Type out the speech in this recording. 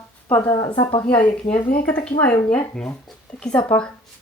Wpada zapach jajek, nie? Bo jajka taki mają, nie? No. Taki zapach.